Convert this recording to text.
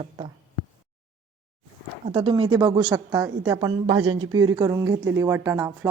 शकता. आता तुम्ही इथे बघू शकता, इथे आपण भाज्यांची प्युरी करून घेतलेली, वाटाणा.